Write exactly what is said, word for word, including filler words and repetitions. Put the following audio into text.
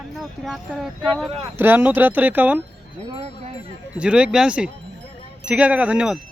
त्र्याण्णव त्र्याहत्तर एकावन्न झिरो एक ब्याऐंशी. ठीक आहे काका, धन्यवाद.